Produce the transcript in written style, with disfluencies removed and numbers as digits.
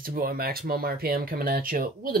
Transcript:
It's your boy Maximum RPM coming at you with